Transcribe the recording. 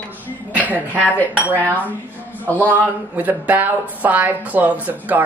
and have it brown along with about 5 cloves of garlic.